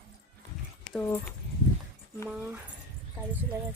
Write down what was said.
তো মা কাজে চলে গেছে।